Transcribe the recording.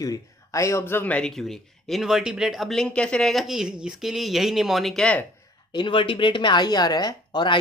Curie, I observe Marie Curie. Invertebrate, अब link कैसे रहेगा कि इसके लिए यही निमोनिक है, इनवर्टिब्रेट में आई आ रहा है और आई।